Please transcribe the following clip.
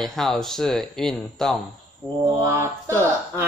好是运动。我的。